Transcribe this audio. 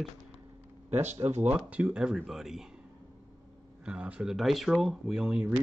Best of luck to everybody. For the dice roll, we only